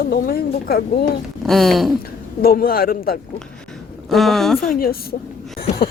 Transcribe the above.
너무 행복하고 응. 너무 아름답고 너무 환상이었어.